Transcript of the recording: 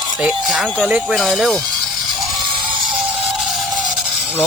เตะช้างตัวเล็กไปหน่อยเร็ว